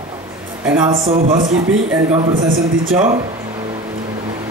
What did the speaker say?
And also housekeeping and conversation teacher.